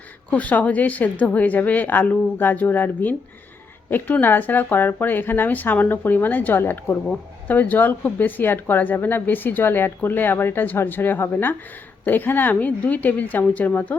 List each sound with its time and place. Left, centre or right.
0.3 s speech: centre